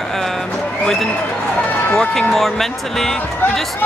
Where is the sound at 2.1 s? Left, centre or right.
Centre.